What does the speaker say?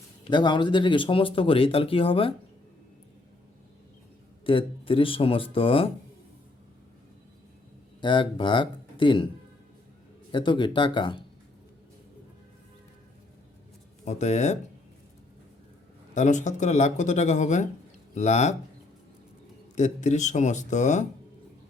দেখো, আমরা যদি এটাকে সমস্ত করি তাহলে কি হবে? 33 সমস্ত 1 ভাগ 3 এত কি টাকা। অতএব তাহলে শতকরা লাভ কত টাকা হবে? লাভ 33 সমস্ত।